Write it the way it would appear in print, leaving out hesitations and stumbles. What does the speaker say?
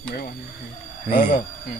Nih.